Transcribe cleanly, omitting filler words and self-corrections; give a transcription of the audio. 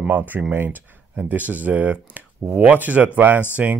Amount remained. And this is the what is advancing.